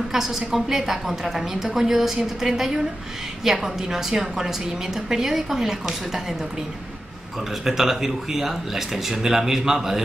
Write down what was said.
Casos se completa con tratamiento con yodo 131 y a continuación con los seguimientos periódicos en las consultas de endocrino. Con respecto a la cirugía, la extensión de la misma va